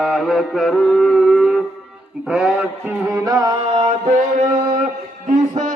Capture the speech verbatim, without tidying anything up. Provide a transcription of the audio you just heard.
काय करू, भक्ती विना देव दिस.